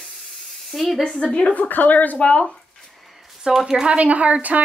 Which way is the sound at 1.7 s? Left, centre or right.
Left.